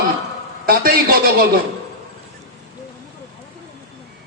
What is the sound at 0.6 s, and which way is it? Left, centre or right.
Speech, right.